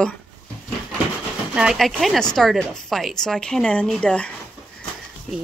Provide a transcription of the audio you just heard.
Now, I kind of started a fight, so I kind of need to...